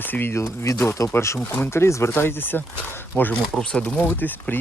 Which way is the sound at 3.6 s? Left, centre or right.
Centre.